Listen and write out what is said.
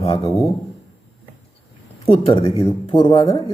ಭಾಗವು ಉತ್ತರ ದಿಕ್ಕು. ಇದು ಪೂರ್ವ ಆದರೆ.